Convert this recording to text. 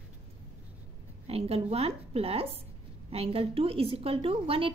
Angle 1 plus angle 2 is equal to 180।